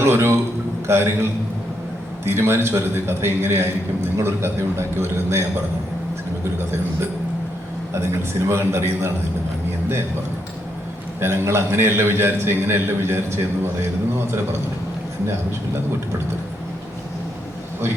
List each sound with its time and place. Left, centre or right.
0.0 s a man's voice: right
7.9 s a man's voice: right
11.2 s a man's voice: right